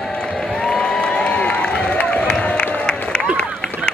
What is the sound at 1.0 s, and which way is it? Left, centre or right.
Run, left.